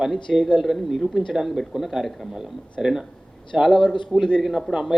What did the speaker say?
పని చేయగలరని నిరూపించడానికి పెట్టుకున్న కార్యక్రమాలు అమ్మ, సరేనా? చాలా వరకు స్కూల్ తిరిగినప్పుడు అమ్మాయి.